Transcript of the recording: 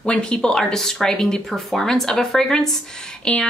when people are describing the performance of a fragrance. And